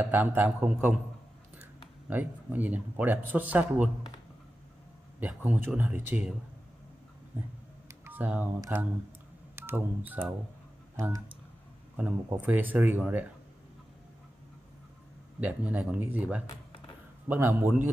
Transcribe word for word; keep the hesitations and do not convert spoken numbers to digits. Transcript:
Tám tám không không. Đấy, mọi nhìn này, có đẹp xuất sắc luôn, đẹp không có chỗ nào để chê đâu. Này, sao thăng không sáu thăng, con là một cà phê series của nó đấy ạ. Đẹp như này còn nghĩ gì bác. Bác nào muốn những